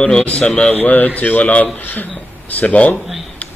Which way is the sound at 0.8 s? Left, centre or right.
Left.